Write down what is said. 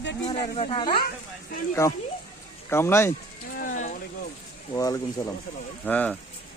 কাম নাই? ওয়ালাইকুম সালাম। হ্যাঁ।